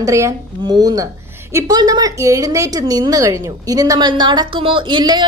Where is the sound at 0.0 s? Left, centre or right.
Centre.